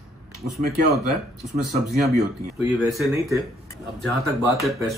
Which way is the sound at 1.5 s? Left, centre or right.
Right.